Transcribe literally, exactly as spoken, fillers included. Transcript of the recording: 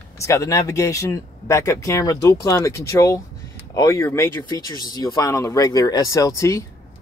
It's got the navigation, backup camera, dual climate control, all your major features you'll find on the regular S L T.